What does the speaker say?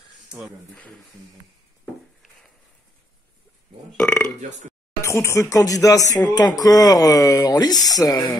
Quatre autres candidats sont encore en lice.